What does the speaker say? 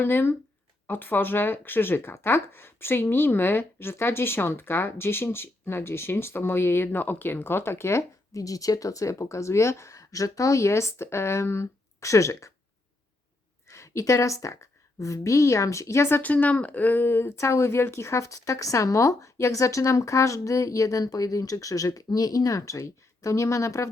Dolnym otworze krzyżyka, tak? Przyjmijmy, że ta dziesiątka, 10 na 10, to moje jedno okienko, takie, widzicie to, co ja pokazuję, że to jest krzyżyk. I teraz tak, wbijam się, ja zaczynam cały wielki haft tak samo, jak zaczynam każdy jeden pojedynczy krzyżyk, nie inaczej. To nie ma naprawdę